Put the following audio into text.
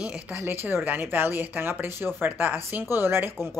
Estas leches de Organic Valley están a precio de oferta a $5 con